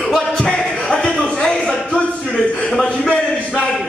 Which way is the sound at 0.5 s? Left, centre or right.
Centre.